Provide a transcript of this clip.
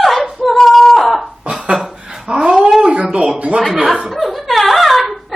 아우, 이건 너 누구한테 배웠어?